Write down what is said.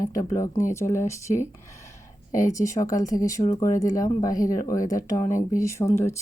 একটা ব্লগ নিয়ে চলে আসছি। এই যে সকাল থেকে শুরু করে দিলাম। বাহিরের ওয়েদারটা অনেক বেশি সুন্দর।